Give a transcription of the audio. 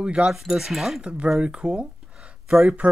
We got for this month. Very cool. Very